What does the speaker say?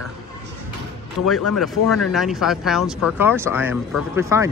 The weight limit of 495 pounds per car, so I am perfectly fine.